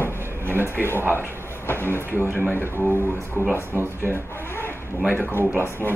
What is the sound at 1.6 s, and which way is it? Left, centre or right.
Speech, left.